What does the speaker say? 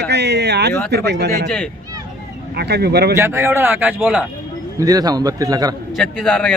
काय आजच फिरते का बाजारात? द्यायचे. आकाश भाऊ, बरोबर. घेता एवढा आकाश बोला. मी दिलं सांगून 32ला करा. 36,000.